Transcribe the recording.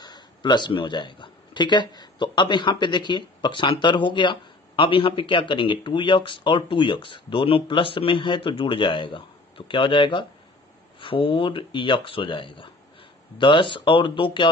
Plus में हो जाएगा। ठीक है, तो अब यहाँ पे देखिए पक्षांतर हो गया। अब यहाँ पे क्या करेंगे, 2x और 2x दोनों प्लस में है तो जुड़ जाएगा, तो क्या हो जाएगा, 4x हो जाएगा। 10 और 2 क्या